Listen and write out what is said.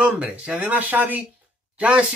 Nombres. Y además Xavi ya ha